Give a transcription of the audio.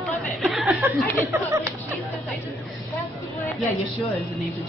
Love it. I just love it. Jesus, that's the one. Yeah, Yeshua is the name for